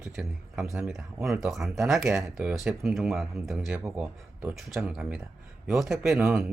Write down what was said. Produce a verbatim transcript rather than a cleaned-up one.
구독자님 감사합니다. 오늘 또 간단하게 또 요새 품종만 한번 등재해보고 또 출장을 갑니다. 요 택배는.